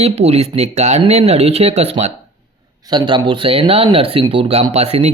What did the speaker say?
પોલીસની કારને નડ્યો છે અકસ્માત. સંતરામપુર શહેરના નરસિંહપુર ગામ પાસેની.